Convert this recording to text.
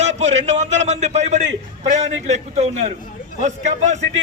దాదాపు 200 మంది పైబడి ప్రయాణికులు ఎక్కుతూ ఉన్నారు. Bus capacity.